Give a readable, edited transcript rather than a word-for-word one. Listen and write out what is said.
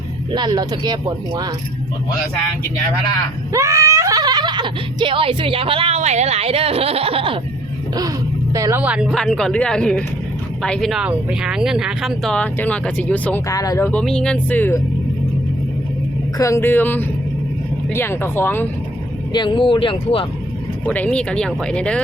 ลั่นเราเธอแก้ปวดหัว ปวดหัวกระซางกินยาพารา เจ๊อ้อยซื้อยาพาราไว้หลายๆเด้อ แต่ละวันพันกว่าเรื่อง ไปพี่น้องไปหาเงินหาคำต่อจังน้อยก็สิหยุดสงกรานต์แล้วเดี๋ยวบ่มีเงินซื้อเครื่องดื่มเลี้ยงกับของเลี้ยงหมู่เลี้ยงพวก ผู้ใดมีก็เลี้ยงข่อยแหน่เด้อ